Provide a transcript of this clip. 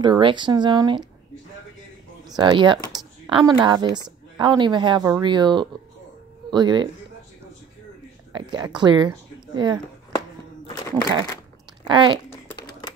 Directions on it. So, yep, I'm a novice. I don't even have a real, look at it. I got clear. Yeah. Okay. All right.